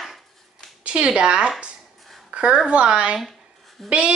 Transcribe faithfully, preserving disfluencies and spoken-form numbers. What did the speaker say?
Two dot, curved line, big.